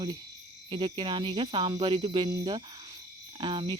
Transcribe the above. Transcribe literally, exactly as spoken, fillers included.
ನೋಡಿ, ಇದಕ್ಕೆ ನಾನೀಗ ಸಾಂಬಾರಿದು ಬೆಂದ. ಮಿಕ್ಸ್.